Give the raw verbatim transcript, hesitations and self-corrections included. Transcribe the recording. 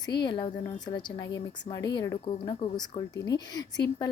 ಎಲ್ಲದನ್ನು ಒಂದ್ಸಲ ಚೆನ್ನಾಗಿ ಮಿಕ್ಸ್ ಮಾಡಿ ಎರಡು ಕೂಗನ್ನ ಕೂಗಿಸ್ಕೊಳ್ತೀನಿ. ಸಿಂಪಲ್.